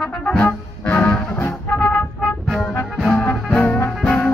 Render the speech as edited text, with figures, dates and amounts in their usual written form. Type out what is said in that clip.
(no speech)